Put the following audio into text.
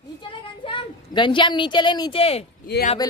घनश्याम नीचे ले, नीचे। ये यहाँ पे।